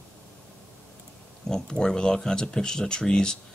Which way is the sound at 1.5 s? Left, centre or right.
Centre.